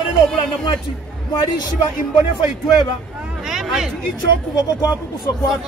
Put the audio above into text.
No bulanda mwati mwalishiba imbonefo itweba ati ico ukuboko kwa kukuso.